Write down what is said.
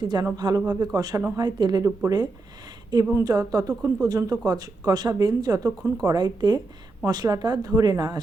যেন ভালোভাবে কষানো হয় তেলের উপরে এবং ততক্ষণ পর্যন্ত কষাবেন যতক্ষণ কড়াইতে মশলাটা ধরে না আসে।